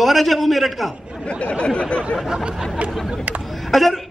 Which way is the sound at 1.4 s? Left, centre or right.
Left.